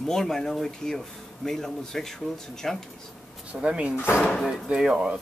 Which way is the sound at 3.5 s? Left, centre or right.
Right.